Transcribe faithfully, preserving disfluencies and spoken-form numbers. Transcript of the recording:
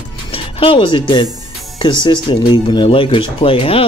How is it that consistently when the Lakers play, how